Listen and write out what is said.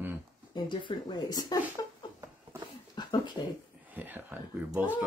In different ways. Okay. Yeah, I think we were both.